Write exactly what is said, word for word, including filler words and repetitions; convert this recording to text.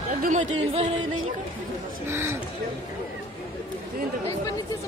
Як думаєте, він виграє нині? Він такий.